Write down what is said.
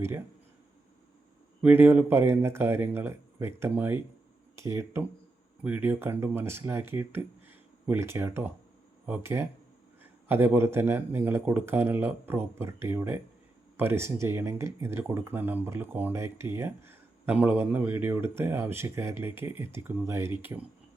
വരിക. വീഡിയോയിൽ പറയുന്ന കാര്യങ്ങൾ വ്യക്തമായി കേട്ടും വീഡിയോ കണ്ടും മനസ്സിലാക്കിയിട്ട് വിളിക്കുക കേട്ടോ. ഓക്കെ. അതേപോലെ തന്നെ നിങ്ങൾ കൊടുക്കാനുള്ള പ്രോപ്പർട്ടിയുടെ പരസ്യം ചെയ്യണമെങ്കിൽ ഇതിൽ കൊടുക്കുന്ന നമ്പറിൽ കോൺടാക്റ്റ് ചെയ്യുക. നമ്മൾ വന്ന് വീഡിയോ എടുത്ത് ആവശ്യക്കാരിലേക്ക് എത്തിക്കുന്നതായിരിക്കും.